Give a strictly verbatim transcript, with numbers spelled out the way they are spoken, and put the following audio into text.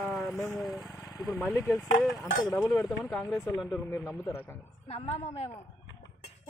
మేము ఇప్పుడు మళ్ళీ గెలిస్తే అంత డబ్బులు పెడతామని కాంగ్రెస్ వాళ్ళు అంటారు, మీరు నమ్ముతారా కాంగ్రెస్? నమ్మము మేము.